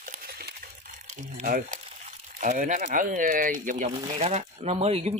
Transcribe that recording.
Ừ. Ừ, nó ở vòng vòng ngay đó đó, nó mới dúng.